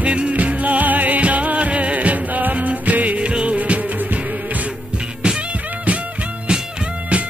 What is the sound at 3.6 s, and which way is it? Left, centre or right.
Music, right.